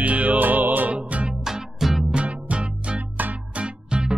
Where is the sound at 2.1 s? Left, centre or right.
Right.